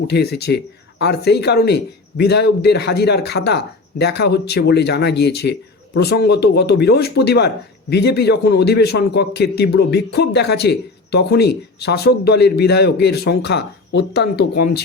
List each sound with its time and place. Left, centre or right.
0.1 s speech: left